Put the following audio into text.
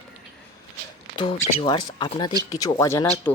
তো ভিউয়ার্স, আপনাদের কিছু অজানা।